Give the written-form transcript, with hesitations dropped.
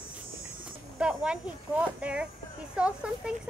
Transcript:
But when he got there, he saw something.